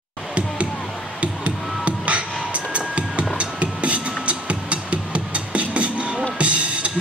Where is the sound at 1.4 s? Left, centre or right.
Right.